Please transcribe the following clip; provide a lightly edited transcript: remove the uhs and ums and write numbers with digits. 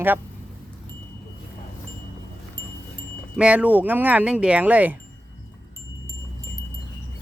ครับ แม่ลูกงามๆแดงๆเลย